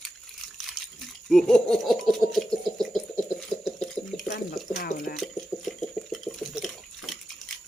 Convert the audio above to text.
ฟันบักพร้าวละ